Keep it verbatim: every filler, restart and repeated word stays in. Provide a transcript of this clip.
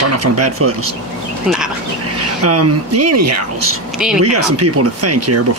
Starting off on a bad foot. No. Um, anyhow, Anyhow. We got some people to thank here before.